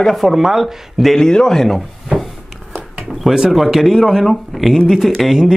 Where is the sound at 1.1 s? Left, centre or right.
Centre.